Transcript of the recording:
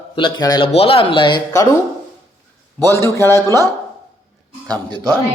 तुला खेळायला बॉल आणलाय, काढू बॉल देऊ खेळाय तुला? थांब, देतो हा.